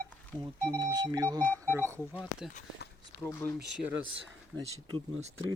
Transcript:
От, ми можемо його рахувати. Спробуємо ще раз. Значить, тут у нас 3.